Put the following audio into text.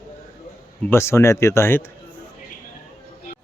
बसवण्यात येत आहेत.